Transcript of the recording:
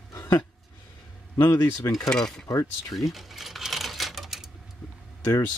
None of these have been cut off the parts tree. There's